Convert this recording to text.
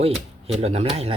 ย เห็นแล้วน้ำลายไหล